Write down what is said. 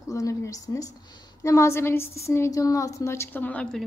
Kullanabilirsiniz. Yine malzeme listesini videonun altında açıklamalar bölümünde.